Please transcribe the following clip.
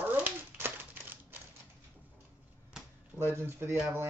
Legends for the Avalanche.